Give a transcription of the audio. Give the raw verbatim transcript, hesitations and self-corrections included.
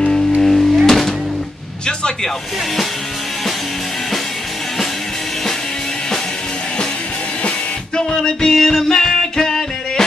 Just like the album. Don't wanna be an American idiot.